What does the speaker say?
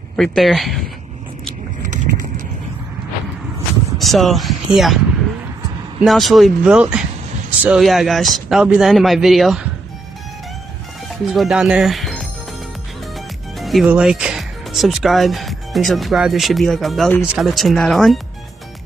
Right there. So yeah, now it's fully built. So yeah, guys, that'll be the end of my video. Please go down there, leave a like, subscribe. When you subscribe, there should be like a bell. You just gotta turn that on.